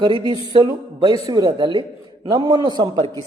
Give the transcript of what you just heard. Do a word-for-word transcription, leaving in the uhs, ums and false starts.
ಖರೀದಿಸಲು ಬಯಸುವಿರಾದಲ್ಲಿ ನಮ್ಮನ್ನು ಸಂಪರ್ಕಿಸಿ.